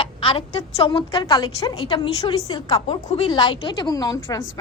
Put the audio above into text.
আরেকটা চমৎকার কালেকশন, এটা মিশরি সিল্ক কাপড়, খুবই লাইট ওয়েট এবং নন ট্রান্সপারেন্ট।